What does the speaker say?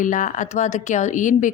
ಅಥವಾ ಅದಕ್ಕೆ ಏನು ಬೇಕು.